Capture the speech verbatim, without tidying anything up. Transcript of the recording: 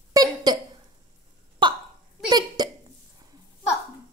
Pit. Pa. Pit. P.